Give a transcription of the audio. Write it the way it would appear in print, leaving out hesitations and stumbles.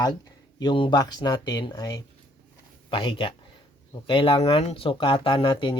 Yung box natin ay pahiga. So, kailangan sukatan natin.